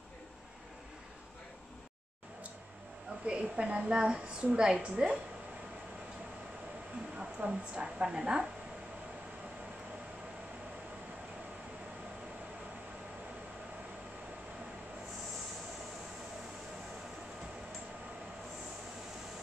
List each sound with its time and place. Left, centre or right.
3.3 s a woman's voice: right
7.2 s a woman's voice: right